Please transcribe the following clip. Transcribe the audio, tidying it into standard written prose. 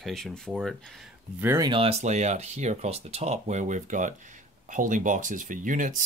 For it. Very nice layout here across the top where we've got holding boxes for units.